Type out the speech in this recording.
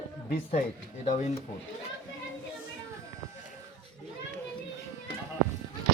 B side, এটাও input.